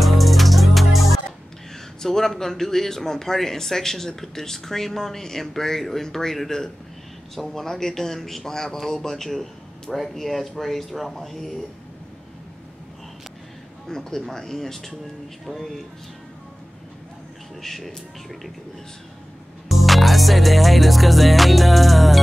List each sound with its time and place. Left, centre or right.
0.0 s music: centre
2.0 s speech: centre
13.8 s speech: centre
17.6 s speech: centre
19.7 s music: centre